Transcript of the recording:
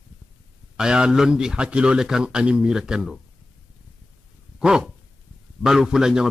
A ye a londi hakkiloo le kaŋ aniŋ miira kendoo. Ko baluu fulanjaŋo.